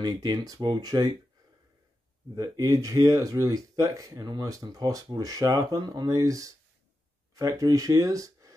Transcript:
Any dense wooled sheep. The edge here is really thick and almost impossible to sharpen on these factory shears.